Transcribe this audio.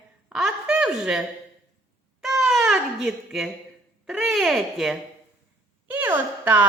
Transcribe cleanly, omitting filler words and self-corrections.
А це вже так, дітки, третє. І останнє.